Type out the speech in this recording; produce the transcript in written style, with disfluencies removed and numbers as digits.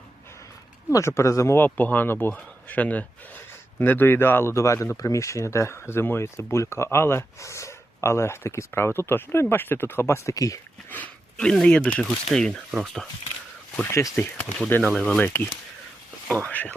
Може, перезимував погано, бо ще не до ідеалу доведено приміщення, де зимує цибулька, але такі справи. Тут теж, ну, він, бачите, тут хабас такий. Він не є дуже густий, він просто курчистий, один, але великий. О, ще.